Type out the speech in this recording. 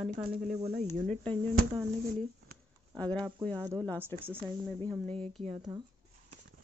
निकालने के लिए बोला? यूनिट टेंजेंट निकालने के लिए। अगर आपको याद हो, लास्ट एक्सरसाइज में भी हमने ये किया था।